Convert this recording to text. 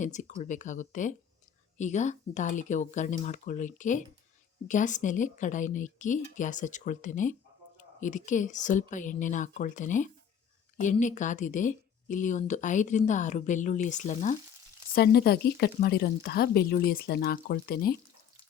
ನೆನೆಸಿಕೊಳ್ಬೇಕಾಗುತ್ತೆ. ಈಗ ದಾಲಿಗೆ ಒಗ್ಗರಣೆ ಮಾಡ್ಕೊಳ್ಳೋಕ್ಕೆ ಗ್ಯಾಸ್ ಮೇಲೆ ಕಡಾಯಿನ ಇಕ್ಕಿ ಗ್ಯಾಸ್ ಹಚ್ಕೊಳ್ತೇನೆ. ಇದಕ್ಕೆ ಸ್ವಲ್ಪ ಎಣ್ಣೆನ ಹಾಕ್ಕೊಳ್ತೇನೆ. ಎಣ್ಣೆ ಕಾದಿದೆ. ಇಲ್ಲಿ ಒಂದು 5ರಿಂದ 6 ಬೆಳ್ಳುಳ್ಳಿ ಹೆಸ್ಲನ್ನು ಸಣ್ಣದಾಗಿ ಕಟ್ ಮಾಡಿರೋಂತಹ ಬೆಳ್ಳುಳ್ಳಿ ಹೆಸ್ಲನ್ನು ಹಾಕ್ಕೊಳ್ತೇನೆ.